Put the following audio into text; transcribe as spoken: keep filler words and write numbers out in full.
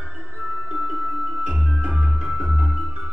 (no speech)